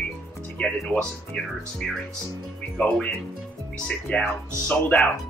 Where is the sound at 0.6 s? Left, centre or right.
Centre.